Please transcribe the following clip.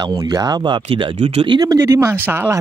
Tanggung jawab, tidak jujur, ini menjadi masalah.